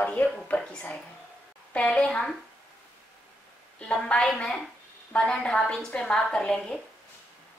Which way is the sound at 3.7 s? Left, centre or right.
Centre.